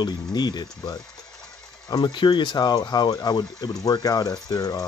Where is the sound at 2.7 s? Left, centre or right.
Left.